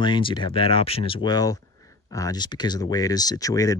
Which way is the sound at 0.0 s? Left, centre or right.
Centre.